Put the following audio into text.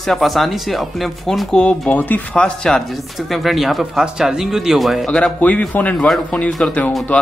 आप आसानी से अपने फोन को बहुत ही फास्ट चार्ज, जैसे देख सकते हैं फ्रेंड यहाँ पे फास्ट चार्जिंग जो दिया हुआ है, अगर आप कोई भी phone Android phone use करते हो तो।